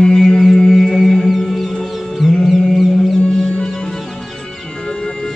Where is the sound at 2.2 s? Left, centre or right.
Centre.